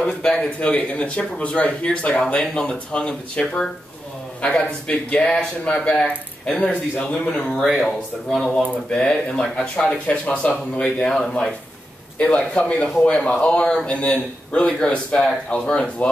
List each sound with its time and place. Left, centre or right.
0.0 s speech: centre
0.6 s speech: left; by 8.5 s centre
8.5 s speech: centre